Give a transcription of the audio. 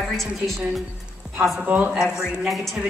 Every temptation possible, every negativity.